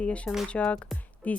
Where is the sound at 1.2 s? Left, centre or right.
Left.